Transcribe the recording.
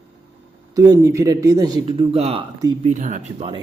သူ့ရဲ့ညီဖြစ်တဲ့တေးသံရှင်တူတူကအသိပေးထားတာဖြစ်ပါတယ်။